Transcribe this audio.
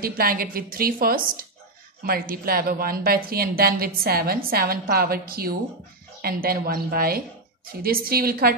Multiplying it with 3 first, multiply by 1 by 3, and then with 7, 7 power cube, and then 1 by 3. This 3 will cut.